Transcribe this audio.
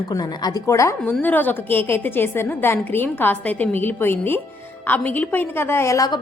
అనుకున్నాను. అది కూడా ముందు రోజు ఒక కేక్ అయితే చేశాను, దాని క్రీమ్ కాస్త అయితే మిగిలిపోయింది. ఆ మిగిలిపోయింది కదా, ఎలాగో.